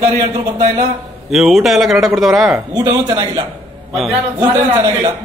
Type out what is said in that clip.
ಹೇಳಿದ್ರು ಬರ್ತಾ ಇಲ್ಲ. ಈ ಊಟ ಎಲ್ಲ ಕರೆಕ್ಟಾಗಿ ಕೊಡ್ತಾವ್ರಾ? ಊಟನೂ ಚೆನ್ನಾಗಿಲ್ಲ, ಊಟನೂ ಚೆನ್ನಾಗಿಲ್ಲ.